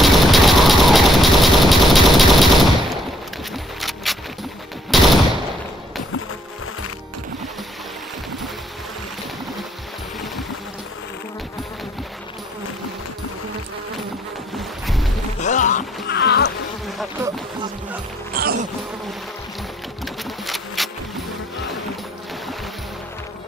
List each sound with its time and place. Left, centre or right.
0.0 s vehicle: centre
3.8 s keys jangling: centre
4.9 s a sound: centre
14.6 s a sound: centre
15.4 s music: left
16.1 s insect: left
16.8 s insect: centre
18.3 s music: right
20.4 s a sound: centre